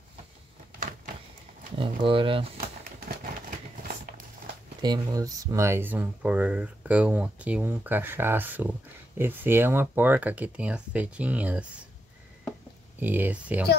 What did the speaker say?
Agora temos mais um porcão aqui, um cachaço. Esse é uma porca que tem as tetinhas. E esse é um